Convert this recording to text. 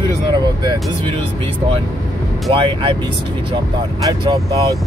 Video is not about that. This video is based on why I basically dropped out. I dropped out.